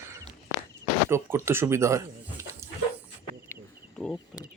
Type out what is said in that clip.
টোপ করতে সুবিধা হয়। টোপ।